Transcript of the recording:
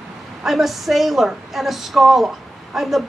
I'm a sailor and a scholar. I'm the